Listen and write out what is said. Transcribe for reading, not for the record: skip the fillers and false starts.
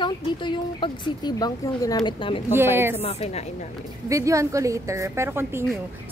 Count dito yung pag Citibank yung ginamit namin pambayad sa mga kinain namin. Videohan ko later, pero continue.